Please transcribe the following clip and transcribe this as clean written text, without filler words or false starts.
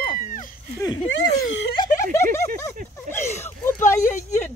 Khupa ye.